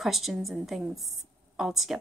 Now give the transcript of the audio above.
questions and things all together.